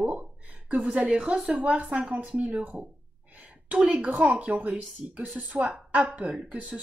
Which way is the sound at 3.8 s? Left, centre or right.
Right.